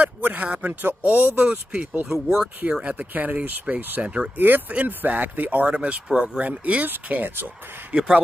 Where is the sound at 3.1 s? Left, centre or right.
Right.